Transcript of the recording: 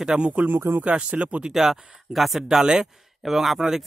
সেটা মুকুল মুখে মুখে আসছিল প্রতিটা গাছের ডালে। এবং আপনারা দেখতে